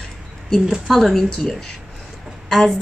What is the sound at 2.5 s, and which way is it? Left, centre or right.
Speech, centre.